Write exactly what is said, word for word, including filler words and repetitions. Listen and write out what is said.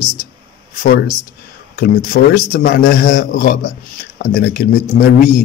Forest، كلمة forest معناها غابة. عندنا كلمة marine.